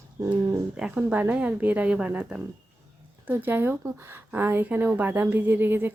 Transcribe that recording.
এখন বানাই, আর বিয়ের আগে বানাতাম। তো যাই হোক, এখানে ও বাদাম ভিজিয়ে রেখেছে।